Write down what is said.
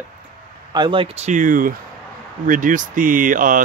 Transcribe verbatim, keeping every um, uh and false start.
I like to reduce the uh,